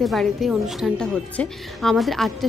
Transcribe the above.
বাড়িতেই অনুষ্ঠানটা হচ্ছে। আমাদের 8টার।